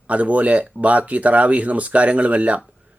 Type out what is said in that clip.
അതുപോലെ ബാക്കി തറാവീഹ് നമസ്കാരങ്ങളുമെല്ലാം.